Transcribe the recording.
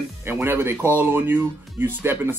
And whenever they call on you, you step in the